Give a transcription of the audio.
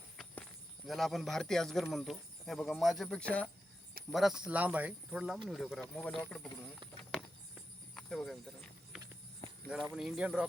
ज्याला आपण भारतीय अजगर म्हणतो. हे बघा, माझ्यापेक्षा बराच लांब आहे. थोडं लांबून व्हिडिओ करा, मोबाईल वाकडं पकडून. हे बघा मित्रांनो, ज्याला आपण इंडियन रॉक.